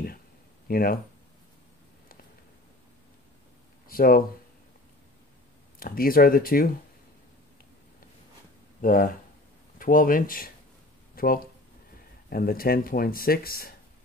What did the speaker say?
You know. So these are the two, the 12-inch, 12, and the 10.6.